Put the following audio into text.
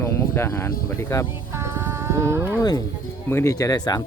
งมุกดาหารสวัสดีครับ โอ้ย มื้อนี้จะได้สาม